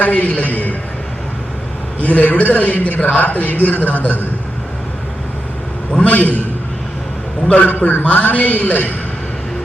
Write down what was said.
இல்லையே. இதிலே விடுதலை என்கின்ற வார்த்தை எங்கிருந்து வந்தது? உண்மையில் உங்களுக்குள் மனமே இல்லை.